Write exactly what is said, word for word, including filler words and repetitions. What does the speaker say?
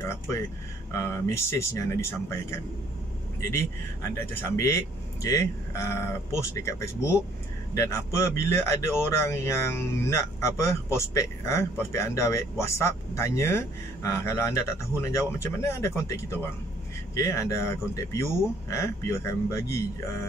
Apa uh, mesej yang nak disampaikan. Jadi anda just ambil, okay, uh, post dekat Facebook, dan apabila ada orang yang nak apa prospek, ha, prospek anda WhatsApp tanya, ha, kalau anda tak tahu nak jawab macam mana, anda contact kita orang. Okey, anda contact P U, ha, P U akan bagi uh,